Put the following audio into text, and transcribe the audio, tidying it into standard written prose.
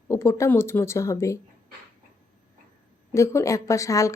উপরটা মুচমুচে হবে। দেখুন, এক পাশ হালকা।